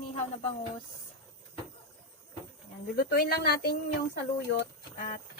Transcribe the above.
Inihaw na bangus. Ayan, lulutuin lang natin yung saluyot at